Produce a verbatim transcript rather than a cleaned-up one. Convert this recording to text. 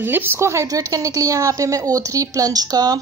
Lips को hydrate करने के लिए यहाँ पे मैं O three plunge का।